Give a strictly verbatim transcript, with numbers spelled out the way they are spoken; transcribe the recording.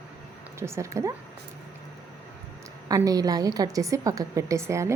చూసారు కదా, అన్నీ ఇలాగే కట్ చేసి పక్కకు పెట్టేసేయాలి.